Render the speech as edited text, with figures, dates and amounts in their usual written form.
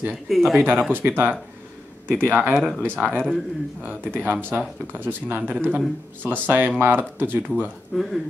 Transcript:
Ya. Tapi Dara Puspita Titi AR, Lis AR, Titi Hamzah, juga Susi Nandar itu kan selesai Maret 72.